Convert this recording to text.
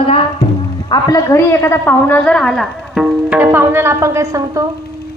बघा, आपल्या घरी एखादा पाहुणा जर आला, त्या पाहुण्याला आपण काय सांगतो?